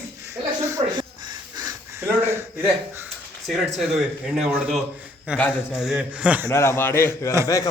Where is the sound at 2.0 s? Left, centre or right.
Right.